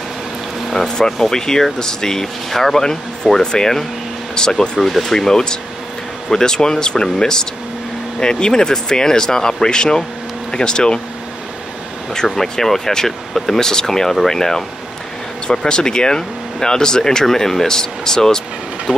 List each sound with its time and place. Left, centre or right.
0.7 s speech: centre
4.7 s speech: centre; by 11.0 s left
12.4 s speech: centre
18.9 s a sound: right